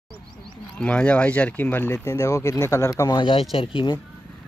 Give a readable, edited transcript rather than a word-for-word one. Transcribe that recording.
मांझा भाई चरखी में भर लेते हैं। देखो कितने कलर का मांझा है चरखी में।